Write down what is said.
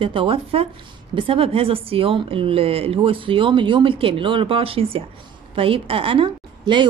تتوفى بسبب هذا الصيام اللي هو الصيام اليوم الكامل اللي هو 24 ساعة. فيبقى أنا لا.